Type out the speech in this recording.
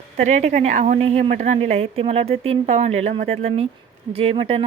तर या ठिकाणी आहोने हे मटण आणलेलं आहे, ते मला वाटतं 3 पाव आणलेलं. मग त्यातलं मी जे मटण.